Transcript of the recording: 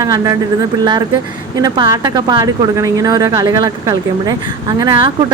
കണ്ടുകൊണ്ടിരുന്ന് പിള്ളേർക്ക് ഇങ്ങനെ പാട്ടൊക്കെ പാടി കൊടുക്കണം, ഇങ്ങനെ ഓരോ കളികളൊക്കെ കളിക്കുമ്പോഴേ. അങ്ങനെ ആ.